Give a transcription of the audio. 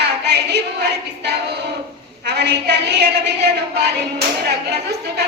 కై నీవు అర్పిస్తావు. అవని తల్లి ఎగబిడ్డను పాలి మూడు రంగుల.